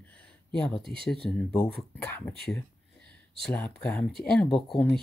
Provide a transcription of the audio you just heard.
Ja, wat is het? Een bovenkamertje, slaapkamertje en een balkonnetje.